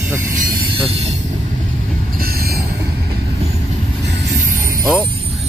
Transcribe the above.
Oh.